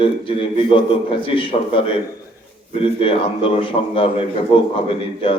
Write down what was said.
যিনি বিগত ফ্যাসিস্ট সরকারের বিরুদ্ধে আন্দোলন সংগ্রামে ব্যাপকভাবে নির্যাতন।